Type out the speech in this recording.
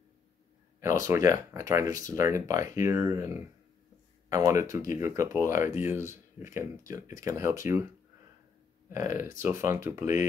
And also, yeah, I try just to learn it by ear, and I wanted to give you a couple of ideas if it can help you. It's so fun to play.